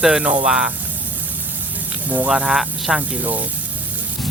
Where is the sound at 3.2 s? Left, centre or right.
Right.